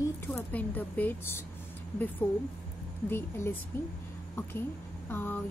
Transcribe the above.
Need to append the bits before the LSB. Okay.